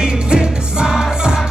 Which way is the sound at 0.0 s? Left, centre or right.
Right.